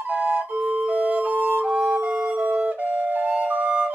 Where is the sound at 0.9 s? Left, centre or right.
Right.